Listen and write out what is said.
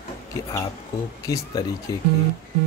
कि आपको किस तरीके के।